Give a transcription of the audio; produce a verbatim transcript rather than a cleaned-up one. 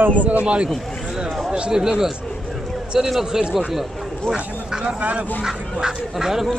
السلام عليكم. شريف لاباس؟ سالينا بخير تبارك الله. أربعة آلاف ومئتين. أربعة آلاف.